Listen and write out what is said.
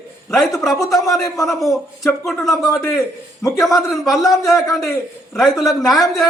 రైతు ప్రభుత్వం అని మనము చెప్పుకుంటున్నాం కాబట్టి ముఖ్యమంత్రిని బదనాం చేయకండి, రైతులకు న్యాయం చేయండి.